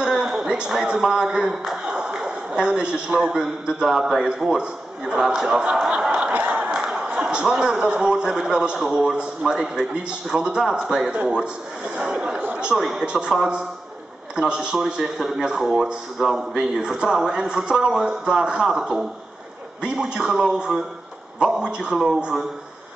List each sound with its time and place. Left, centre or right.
0.0 s a sound: centre
0.8 s a man's voice: centre
1.9 s a sound: centre
3.3 s a man's voice: centre
6.3 s chuckle: right
7.6 s a man's voice: centre
12.7 s speech: centre
13.0 s a man's voice: centre
14.3 s a man's voice: centre
15.0 s a man's voice: centre